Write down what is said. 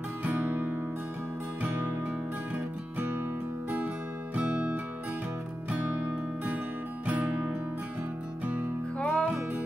Call me.